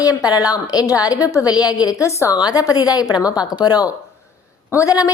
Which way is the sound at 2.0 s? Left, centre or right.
Left.